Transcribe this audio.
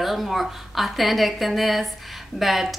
A little more authentic than this, but